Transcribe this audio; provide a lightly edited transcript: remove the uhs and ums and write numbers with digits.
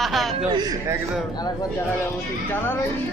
একদম। একদম। আর একবার জানা যাবো, ঠিক জানার।